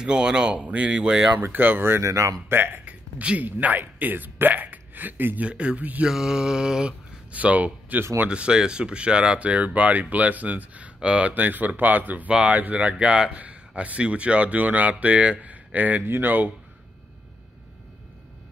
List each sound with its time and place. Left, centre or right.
0.0 s speech: centre
1.4 s speech: right
2.0 s speech: right
2.5 s speech: right
2.8 s speech: right
5.5 s speech: centre
6.0 s speech: centre
7.3 s speech: right
11.3 s speech: right